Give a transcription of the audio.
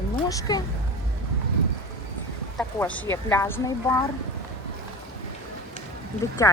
Ножки. Також є пляжний бар. Дитячий.